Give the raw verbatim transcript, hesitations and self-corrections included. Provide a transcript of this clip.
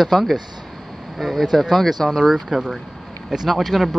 A fungus. It's a fungus on the roof covering. It's not what you're gonna